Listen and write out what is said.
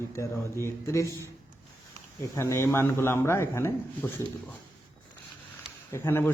13, G 31। এখানে এই মানগুলো আমরা এখানে বসিয়ে দেব। এখানে।